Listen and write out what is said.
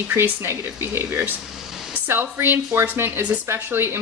Decrease negative behaviors. Self-reinforcement is especially